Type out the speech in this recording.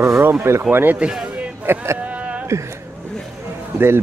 Rompe el juanete del